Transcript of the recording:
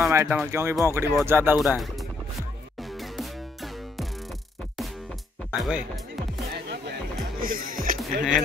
Madam, क्योंकि भोंकड़ी बहुत ज्यादा हो रहा है। भाई।